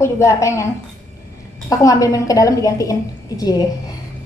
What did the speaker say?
Aku juga pengen. Aku ngambil minum ke dalam digantiin. Cie.